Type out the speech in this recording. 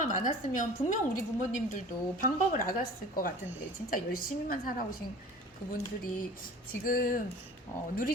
많았으면 분명 우리 부모님들도 방법을 알았을 것 같은데 진짜 열심히만 살아오신 그분들이 지금 누리.